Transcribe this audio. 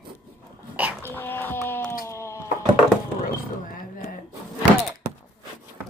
For real, still have that? What?